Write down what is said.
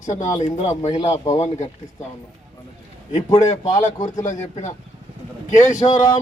4 ఇందిరా మహిళా భవన్ కట్టిస్తా ఉన్నాం. ఇప్పుడే పాలకుర్తిలో చెప్పిన కేశవరాం.